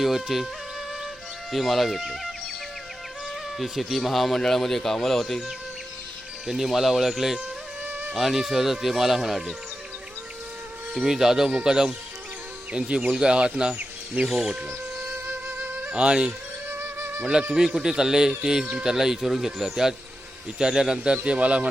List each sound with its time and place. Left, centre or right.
0.0 s speech: centre
1.5 s speech: centre
3.6 s speech: centre
6.5 s speech: centre
7.9 s music: right
8.1 s speech: centre
10.9 s speech: centre
13.1 s speech: centre
15.1 s music: right
16.6 s music: right
17.5 s speech: centre
18.6 s a man's voice: right
18.9 s a man's voice: centre; by 21.7 s right